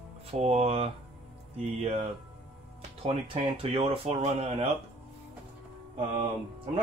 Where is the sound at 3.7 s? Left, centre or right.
Right.